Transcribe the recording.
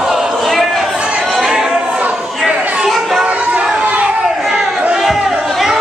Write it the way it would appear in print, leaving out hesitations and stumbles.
Yes! Yes! Yes!